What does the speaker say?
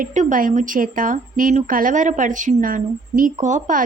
పెట్టు భయము చేత నేను కలవరపడుచున్నాను. నీ కోప.